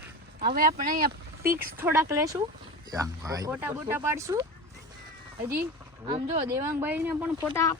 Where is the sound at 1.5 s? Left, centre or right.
Centre.